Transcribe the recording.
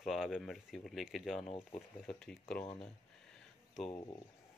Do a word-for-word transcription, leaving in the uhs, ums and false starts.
ख़राब है, मैं रिसीवर लेके जाना, उसको थोड़ा सा ठीक करवाना है। तो।